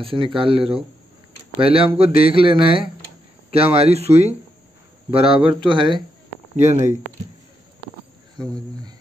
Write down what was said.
से निकाल ले रहा हूँ। पहले हमको देख लेना है कि हमारी सुई बराबर तो है या नहीं। समझ में।